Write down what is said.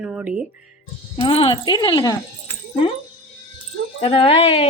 ನೋಡಿ. ಹ್ಞೂ, ತಿನ್ನಲ್ಲ. ಹ್ಞೂ.